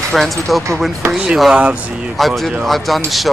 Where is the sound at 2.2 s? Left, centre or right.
Centre.